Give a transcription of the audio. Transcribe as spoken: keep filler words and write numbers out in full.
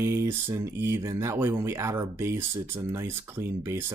Nice and even. That way when we add our base, it's a nice clean base.